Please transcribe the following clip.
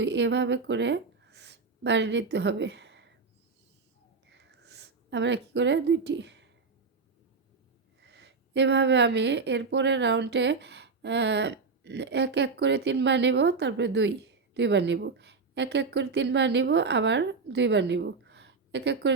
এভাবে করে বাড়িয়ে নিতে হবে। আবার এক করে দুইটি। এভাবে আমি এরপরের রাউন্ডে এক এক করে তিনবার নেব, তারপরে দুইবার নেব, এক এক করে তিনবার নেব, আবার দুইবার নেব, এক এক করে।